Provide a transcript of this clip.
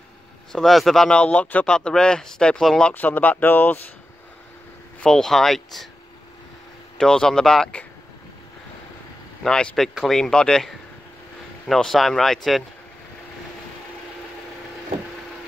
So there's the van all locked up at the rear, staple and locks on the back doors, full height, doors on the back, nice big clean body, no sign writing.